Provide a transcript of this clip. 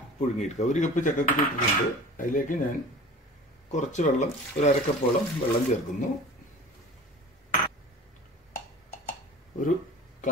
പുഴുങ്ങിയെടുക്കുക. ഒരു കപ്പ് ചക്കക്കുരു ഇട്ടിട്ടുണ്ട്. അതിലേക്ക് ഞാൻ കുറച്ച് വെള്ളം, ഒരു അരക്കപ്പോളം വെള്ളം ചേർക്കുന്നു. ഒരു